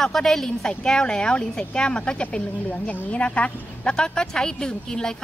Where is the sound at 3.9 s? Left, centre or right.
Centre.